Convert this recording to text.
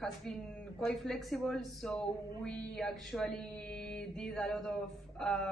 Has been quite flexible, so we actually did a lot of